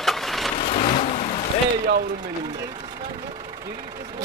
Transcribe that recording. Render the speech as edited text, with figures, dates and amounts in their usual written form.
Hey yavrum benim. Geri vitesi.